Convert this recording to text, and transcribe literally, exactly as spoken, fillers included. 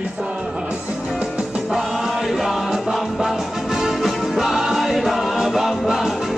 Baila bamba, baila bamba.